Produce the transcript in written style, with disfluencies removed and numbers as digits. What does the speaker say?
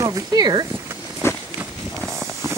Over here.